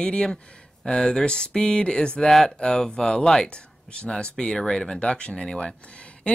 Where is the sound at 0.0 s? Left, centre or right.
Left.